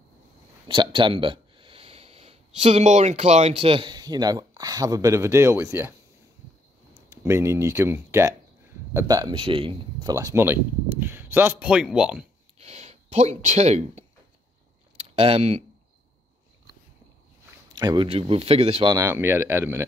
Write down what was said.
September. So they're more inclined to, you know, have a bit of a deal with you, meaning you can get a better machine for less money. So that's point one. Point two, we'll figure this one out in my head a minute.